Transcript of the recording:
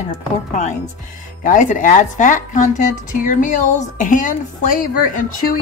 And her pork rinds. Guys, it adds fat content to your meals and flavor and chewy.